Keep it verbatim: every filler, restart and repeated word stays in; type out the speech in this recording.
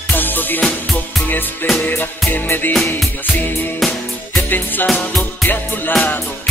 Tanto tiempo en espera que me digas sí. He pensado que a tu lado.